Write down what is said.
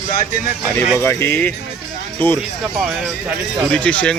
आणि बघा ही तूर, तुरीची शेंग.